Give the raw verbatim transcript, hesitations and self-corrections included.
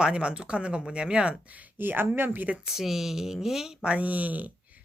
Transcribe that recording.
많이 만족하는 건 뭐냐면 이 안면 비대칭이 많이.